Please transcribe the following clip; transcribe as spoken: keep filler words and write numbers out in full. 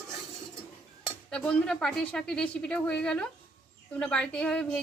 তা বন্ধুরা, পাটের শাকের রেসিপিটা হয়ে গেল। তোমরা বাড়িতে এভাবে ভেজে।